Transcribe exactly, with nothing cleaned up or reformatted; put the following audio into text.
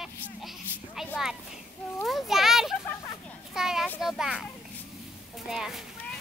I won. Where was Dad, sorry, I have to go back. There.